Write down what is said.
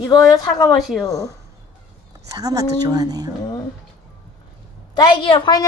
이거요, 사과 맛이요. 사과 맛도 좋아하네요. 딸기랑 파인애플.